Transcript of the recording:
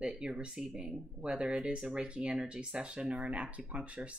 that you're receiving, whether it is a Reiki energy session or an acupuncture